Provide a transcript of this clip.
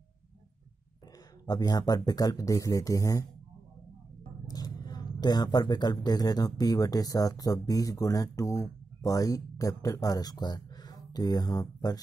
अब यहाँ पर विकल्प देख लेते हैं। तो यहाँ पर विकल्प देख लेते हैं, P बटे 720 गुणे 2 pi capital R square. तो यहाँ पर।